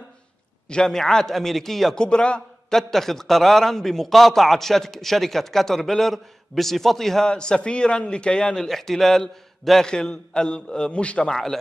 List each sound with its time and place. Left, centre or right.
0.7 s a man's voice: centre
2.0 s a man's voice: left
2.7 s a man's voice: centre
7.2 s a man's voice: centre
8.5 s a man's voice: centre
9.8 s a man's voice: centre